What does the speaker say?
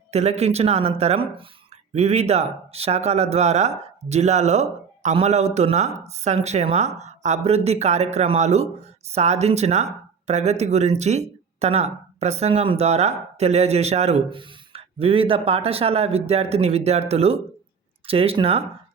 తిలకించిన అనంతరం వివిధ శాఖల ద్వారా జిల్లాలో అమలవుతున్న సంక్షేమ అభివృద్ధి కార్యక్రమాలు, సాధించిన ప్రగతి గురించి తన ప్రసంగం ద్వారా తెలియజేశారు. వివిధ పాఠశాల విద్యార్థిని విద్యార్థులు చేసిన.